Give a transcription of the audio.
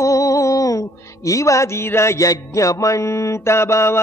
ಇವದಿರ ಯಜ್ಞ ಮಂಟಪವ.